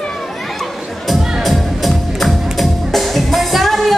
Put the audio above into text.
Mercadio.